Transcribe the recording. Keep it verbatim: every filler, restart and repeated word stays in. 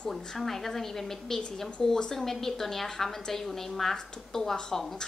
ขุ่นข้างในก็จะมีเป็นเม็ด bead สีชมพู ซึ่งเม็ด bead ตัวนี้นะคะ มันจะอยู่ในมาสก์ทุกตัวของ